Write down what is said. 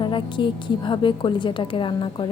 আপনারা কে কীভাবে কলিজাটাকে রান্না করেন?